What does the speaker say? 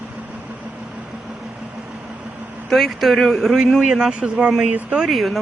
Той, хто руйнує нашу з вами історію,